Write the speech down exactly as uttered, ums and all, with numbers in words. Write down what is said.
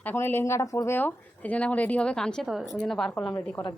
এখন এই লেহেঙ্গাটা পরবে ও, সেই জন্য এখন রেডি হবে, কাঁদছে তো ওই জন্য বার করলাম রেডি করার।